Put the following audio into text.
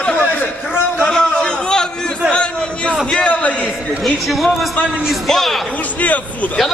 Ничего вы с нами не сделаете! Ничего вы с нами не сделаете! Ушли отсюда!